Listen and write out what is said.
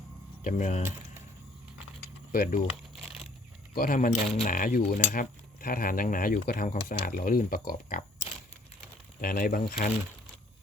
จะมา เปิดดู ก็ถ้ามันยังหนาอยู่นะครับ ถ้าฐานยังหนาอยู่ก็ทำความสะอาดหล่อลื่นประกอบกับ แต่ในบางคัน